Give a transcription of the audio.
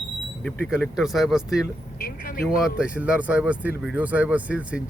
deputy collector साहेब असतील किंवा तहसीलदार साहेब असतील, BDO साहेब असतील,